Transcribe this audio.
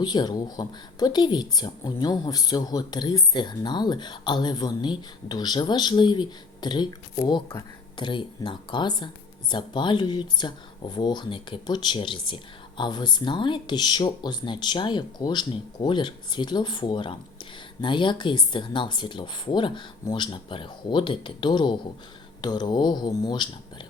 Рухом. Подивіться, у нього всього три сигнали, але вони дуже важливі. Три ока, три наказа, запалюються вогники по черзі. А ви знаєте, що означає кожний колір світлофора? На який сигнал світлофора можна переходити дорогу? Дорогу можна переходити.